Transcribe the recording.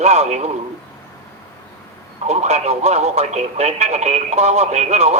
ลาวนี่มัน ผมคัดออกมาบ่ค่อยถืก แต่ก็ถืกกว่าบ่ถืกก็ดอก